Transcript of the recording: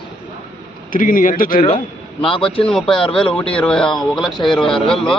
తిరిగి నీకు ఎంత వచ్చిందా? నాకు వచ్చింది 36,000, 1,26,000.